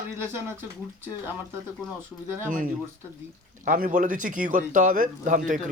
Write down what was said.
Relation আছে, ঘুরছে, আমার তাতে কোনো অসুবিধা নেই, আমার ডিভোর্সটা দিই। আমি বলে দিচ্ছি কি করতে হবে ধামতেই।